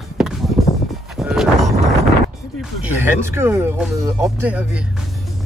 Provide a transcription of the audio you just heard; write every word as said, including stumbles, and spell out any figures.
I handskerummet opdager vi.